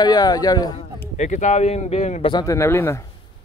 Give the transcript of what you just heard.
Había. Es que estaba bien, bien, bastante neblina.